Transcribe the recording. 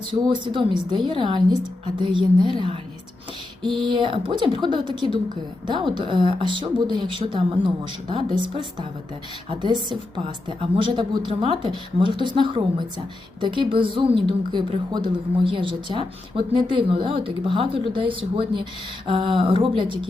Цю свідомість, де є реальність, а де є нереальність. І потім приходили такі думки, да, от, а що буде, якщо там нож, да, десь приставити, а десь впасти, а може так буду тримати, може хтось нахромиться. Такі безумні думки приходили в моє життя. От не дивно, да, от багато людей сьогодні роблять якісь